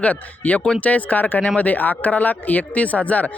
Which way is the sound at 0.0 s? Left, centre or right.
Left.